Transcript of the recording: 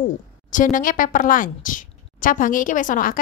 Jenenge Pepper Lunch. Cabange iki wis ana akeh.